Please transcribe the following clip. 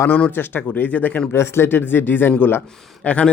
বানানোর চেষ্টা করি। এই যে দেখেন ব্রেসলেটের যে ডিজাইনগুলা, এখানে।